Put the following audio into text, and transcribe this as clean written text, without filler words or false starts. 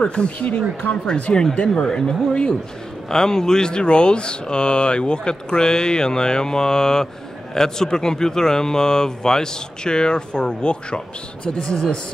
Supercomputing conference here in Denver, and who are you? I'm Luis DeRose. I work at Cray, and I am at Supercomputer. I'm a vice chair for workshops. So this is a